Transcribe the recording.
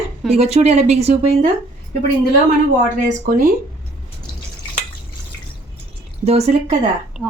ఇగో చూడు ఎలా బిగిసిపోయిందో. ఇప్పుడు ఇందులో మనం వాటర్ వేసుకొని దోశలకు కదా.